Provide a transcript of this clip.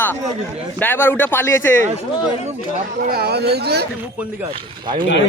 Driver উঠে পালিয়েছে।